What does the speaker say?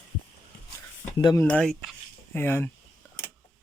Dam light. Ayan.